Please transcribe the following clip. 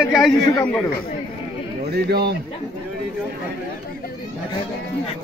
যাই যিশু কাম করবে।